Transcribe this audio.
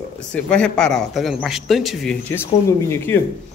Você vai reparar, ó, tá vendo? Bastante verde. Esse condomínio aqui,